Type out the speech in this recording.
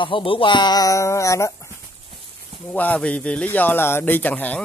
Hôm bữa qua anh á, bữa qua vì lý do là đi chẳng hãng.